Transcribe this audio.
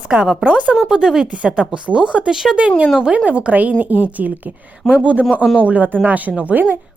Ласкаво просимо подивитися та послухати щоденні новини в Україні і не тільки. Ми будемо оновлювати наші новини.